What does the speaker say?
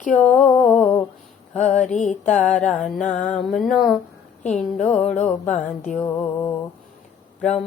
હરિ તારા નામનો હિંડોળો બાંધ્યો.